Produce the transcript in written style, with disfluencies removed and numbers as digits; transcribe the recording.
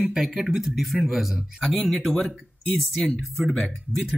Packet with different version. Again network is sent feedback with